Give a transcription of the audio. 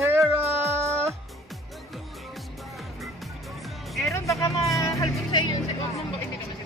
Hera! Meron baka mahalbot sa iyo. Huwag mong ba, hindi naman.